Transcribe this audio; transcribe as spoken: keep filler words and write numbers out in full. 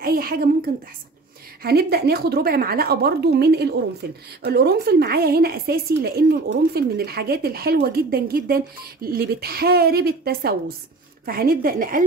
اي حاجة ممكن تحصل. هنبدا ناخد ربع معلقه برضو من القرنفل. القرنفل معايا هنا أساسي لأنه القرنفل من الحاجات الحلوة جدا جدا اللي بتحارب التسوس. فهنبدا نقلب.